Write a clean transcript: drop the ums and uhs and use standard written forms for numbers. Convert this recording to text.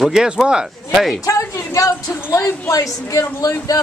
Well, guess what? Hey. He told you to go to the lube place and get them lubed up.